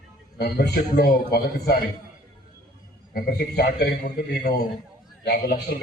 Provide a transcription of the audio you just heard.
Membership లో మొదటిసారి membership start అయ్యే ముందు నేను 50 లక్షలు.